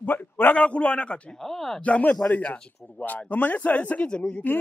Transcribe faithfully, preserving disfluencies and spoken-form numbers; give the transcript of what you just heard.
Oyagala kulwana kati? Jamu empale yange. Omanye.